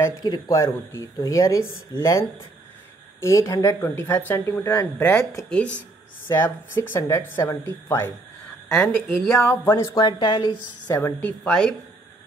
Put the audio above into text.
Breadth की require होती है। तो here is length 825 centimeter and breadth is 675 and area of one square tile is 75।